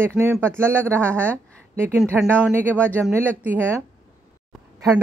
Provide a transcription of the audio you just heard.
देखने में पतला लग रहा है, लेकिन ठंडा होने के बाद जमने लगती है। ठंडा।